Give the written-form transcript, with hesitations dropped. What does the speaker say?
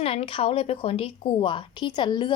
นั้นเขาเลยเป็นคนที่กลัวที่จะเลือก